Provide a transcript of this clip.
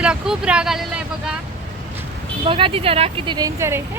तिला खूप राग आलेला आहे. बघा बघा, तिचा राग किती डेंजर आहे.